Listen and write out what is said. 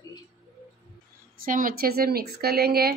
इसे हम अच्छे से मिक्स कर लेंगे।